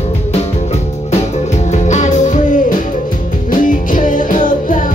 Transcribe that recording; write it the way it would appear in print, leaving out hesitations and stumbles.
I don't really care about.